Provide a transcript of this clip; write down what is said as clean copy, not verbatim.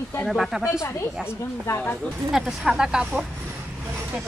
এবার বাটাবাটি শুরু করি। আসুন। একটা সাদা কাপড়।